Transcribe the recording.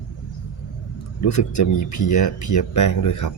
รู้สึกจะมีเพี้ยแป้งด้วยครับ